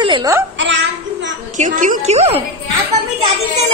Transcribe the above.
ले लो। क्यों क्यों क्यों? आप अपनी दादी से।